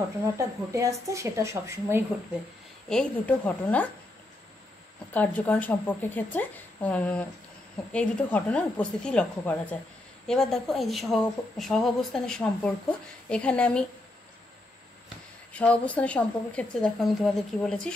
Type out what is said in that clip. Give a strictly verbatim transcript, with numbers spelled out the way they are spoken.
ঘটনাটা ঘটে আসছে সেটা সবসময়ই ঘটবে। এই দুটো ঘটনা কার্যকারণ সম্পর্কের ক্ষেত্রে এই দুটো ঘটনার উপস্থিতি লক্ষ্য করা যায়। এবার দেখো এই যে সহ সহ অবস্থানের সম্পর্ক, এখানে আমি সহ অবস্থানের সম্পর্কের ক্ষেত্রে দেখো আমি তোমাদের কি বলেছি।